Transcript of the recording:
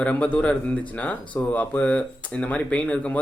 ரொம்ப தூரம் இருந்துச்சுன்னா, ஸோ அப்போ இந்த மாதிரி பெயின் இருக்கும்போது.